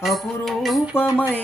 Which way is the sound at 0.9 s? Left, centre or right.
Left.